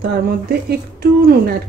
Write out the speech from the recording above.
তার মধ্যে একটু নুন অ্যাড।